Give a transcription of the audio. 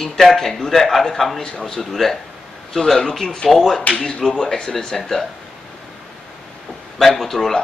Intel can do that, other companies can also do that. So we are looking forward to this Global Excellence Center by Motorola.